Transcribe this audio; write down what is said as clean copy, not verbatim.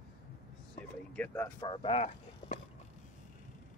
See if I can get that far back.